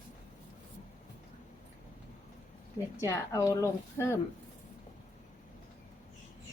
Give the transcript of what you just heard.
เดี๋ยวจะเอาลงเพิ่ม